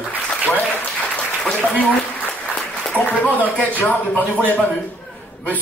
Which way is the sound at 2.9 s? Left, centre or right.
Left.